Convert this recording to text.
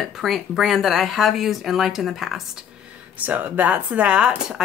Brand that I have used and liked in the past. So that's that.